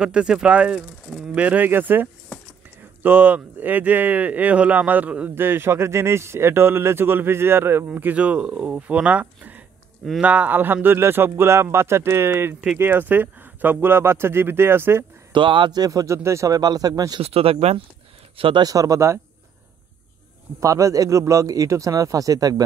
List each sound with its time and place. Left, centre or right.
0.0 s speech: centre
5.3 s speech: right
15.7 s speech: right
16.1 s speech: right
18.6 s speech: right
20.6 s speech: right